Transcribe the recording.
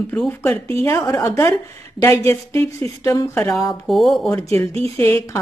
Improve करती है। और अगर डाइजेस्टिव सिस्टम खराब हो और जल्दी से।